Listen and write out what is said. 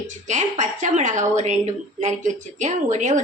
வச்சுருக்கேன். பச்சை மிளகாய் ஒரு 2 நறுக்கி வச்சுருக்கேன். ஒரே ஒரு